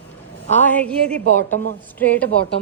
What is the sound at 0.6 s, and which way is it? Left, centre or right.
A woman's voice, centre.